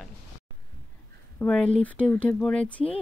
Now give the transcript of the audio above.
এবারে লিফটে উঠে পড়েছি।